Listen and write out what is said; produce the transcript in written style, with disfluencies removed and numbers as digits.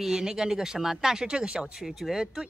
比那个什么，但是这个小区绝对。